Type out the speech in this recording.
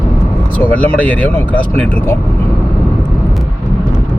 So Vellamadai ஏரியாவை நம்ம cross பண்ணிகிட்ருக்கோம்.